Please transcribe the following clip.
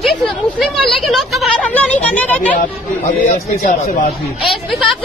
मुस्लिम मोहल्ले के लोग तो बाहर हमला नहीं करने गए थे। अभी एसपी साहब से बात हुई। एसपी साहब।